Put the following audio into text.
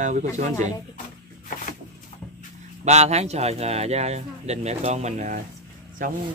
Quý cô chú anh chị. 3 tháng trời là gia đình mẹ con mình sống.